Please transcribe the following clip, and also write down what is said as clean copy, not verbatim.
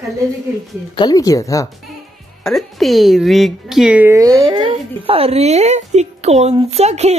कल भी किया था। अरे तेरी के, अरे ये कौन सा खेल।